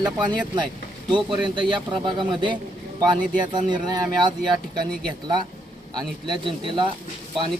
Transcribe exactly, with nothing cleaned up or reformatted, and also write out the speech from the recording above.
पाणी येत नाही तोपर्यंत या प्रभागामध्ये पाणी द्यायचा निर्णय आम्ही आज या ठिकाणी घेतला आणि इथल्या जनतेला पाणी.